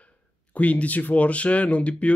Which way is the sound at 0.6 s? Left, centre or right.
Left.